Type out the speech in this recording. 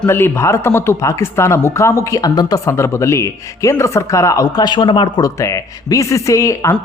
ನಲ್ಲಿ ಭಾರತ ಮತ್ತು ಪಾಕಿಸ್ತಾನ ಮುಖಾಮುಖಿ ಅಂದಂತ ಸಂದರ್ಭದಲ್ಲಿ ಕೇಂದ್ರ ಸರ್ಕಾರ ಅವಕಾಶವನ್ನು ಮಾಡಿಕೊಡುತ್ತೆ. ಬಿಸಿಸಿಐ.